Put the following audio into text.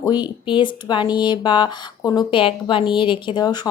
ওই পেস্ট বানিয়ে বা কোনো প্যাক বানিয়ে রেখে দেওয়া।